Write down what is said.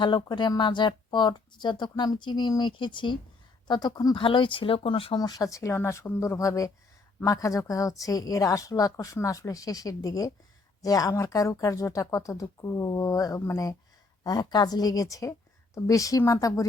ভালো করে মাজার পর যতক্ষণ আমি চিনি মেখেছি ততক্ষণ ভালোই ছিল, কোনো সমস্যা ছিল না, সুন্দরভাবে মাখাঝোখা হচ্ছে। এর আসল আকর্ষণ আসলে শেষের দিকে, যে আমার কারুকার্যটা কতটুকু মানে কাজ লেগেছে। তো বেশি মাতাবুড়ি।